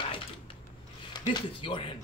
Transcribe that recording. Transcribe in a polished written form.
I do. This is your hand.